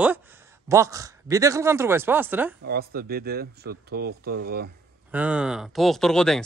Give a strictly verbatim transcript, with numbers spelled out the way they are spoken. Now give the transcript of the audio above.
Бак беде кылган турбайсызбы астына? Асты беде, ошо тоокторго. Тоокторго деңиз.